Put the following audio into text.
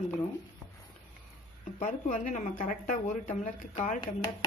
வந்துடும். பருப்பு வந்து நம்ம கரெக்டாக ஒரு டம்ளருக்கு 1/4 டம்ளர்.